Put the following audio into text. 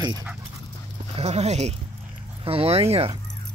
Hi. How are you?